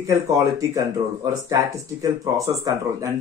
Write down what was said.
Quality control or statistical process control. രണ്ട്.